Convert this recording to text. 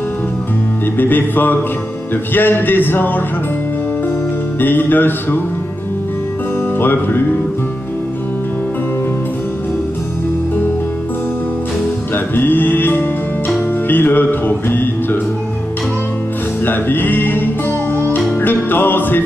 Les bébés phoques deviennent des anges et ils ne souffrent plus. La vie file trop vite, la vie, le temps c'est.